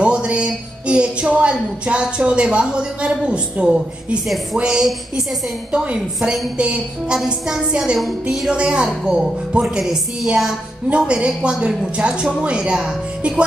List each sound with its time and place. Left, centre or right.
0.0 s a woman's voice: centre
8.5 s a woman's voice: centre